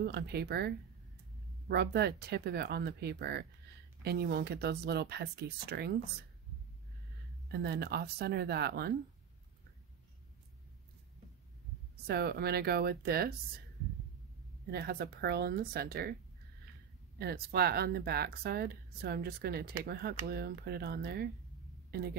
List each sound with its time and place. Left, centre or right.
0.0 s speech: right
7.5 s speech: right
12.1 s speech: right
14.7 s speech: right
17.2 s speech: right